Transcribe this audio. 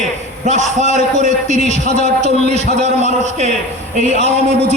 Brush fire করে 30,000 40,000 মানুষকে এই আওয়ামী।